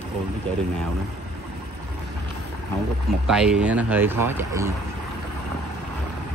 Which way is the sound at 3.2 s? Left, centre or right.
Centre.